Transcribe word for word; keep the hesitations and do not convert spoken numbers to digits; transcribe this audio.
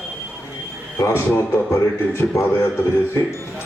రాష్ట్రం అంతా పర్యటించి పాదయాత్ర చేసి.